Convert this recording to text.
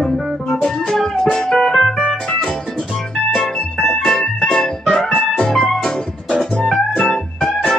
(no speech)